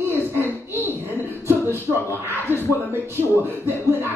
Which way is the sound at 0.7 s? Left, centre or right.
Right.